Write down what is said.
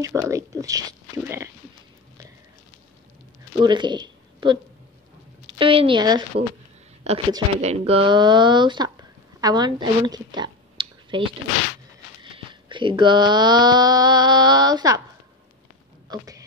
But like, let's just do that. Ooh, okay. But I mean, yeah, that's cool. Okay, try again. Go stop. I want to keep that face though. Okay, go stop. Okay.